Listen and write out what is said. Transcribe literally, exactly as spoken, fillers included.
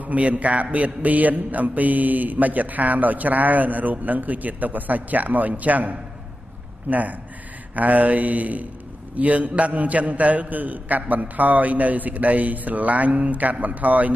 មានការបៀតបៀនអំពីមជ្ឈដ្ឋានដ៏ច្រើន រូបហ្នឹងគឺជាទុក្ខសច្ចៈមកអញ្ចឹងណា។ ហើយយើងដឹងអញ្ចឹងទៅ គឺកាត់បន្ថយនៅសេចក្តីស្រឡាញ់ កាត់បន្ថយ។